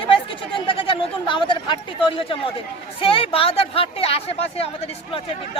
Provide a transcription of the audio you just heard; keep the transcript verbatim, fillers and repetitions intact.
বেশ কিছুদিন থেকে যে নতুন আমাদের ভাট্টি তৈরি হয়েছে মদের, সেই বাদের ভাট্টি আশেপাশে আমাদের স্কুল আছে, বিদ্যা।